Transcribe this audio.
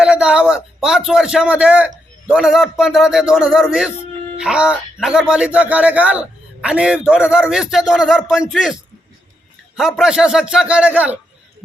गेल्या 5 वर्षामध्ये 2015 ते 2020 हा नगरपालिकेचा कार्यकाल आणि 2020 ते 2025 हा प्रशासकचा कार्यकाल.